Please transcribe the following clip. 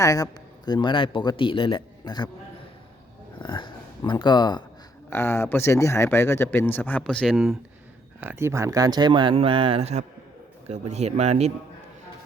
ได้ครับคืนมาได้ปกติเลยแหละนะครับ มันก็ เปอร์เซ็นต์ที่หายไปก็จะเป็นสภาพเปอร์เซ็นต์ ที่ผ่านการใช้มานะครับ เกิดอุบัติเหตุมานิด